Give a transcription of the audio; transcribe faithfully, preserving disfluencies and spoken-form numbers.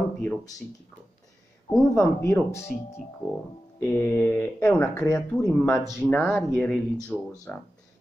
Vampiro psichico. Un vampiro psichico eh, è una creatura immaginaria e religiosa.